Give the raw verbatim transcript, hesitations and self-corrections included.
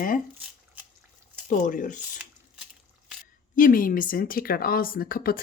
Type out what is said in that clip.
Doğruyoruz. Yemeğimizin tekrar ağzını kapatıp.